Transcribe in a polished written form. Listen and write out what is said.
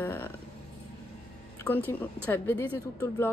Cioè, vedete tutto il vlog.